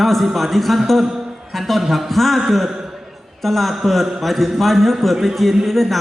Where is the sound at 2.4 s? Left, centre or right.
Centre.